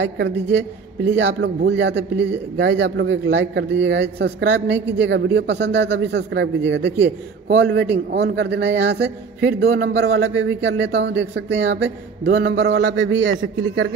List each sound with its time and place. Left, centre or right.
0.0 s speech: right